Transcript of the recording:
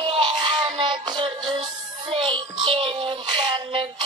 안아줘도 세게 누가 널.